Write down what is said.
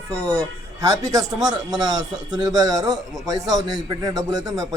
So happy customer మన సునీల్ భాయ్ గారు. పైసా నేను పెట్టిన డబ్బులు అయితే.